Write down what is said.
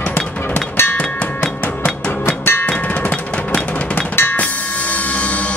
(no speech)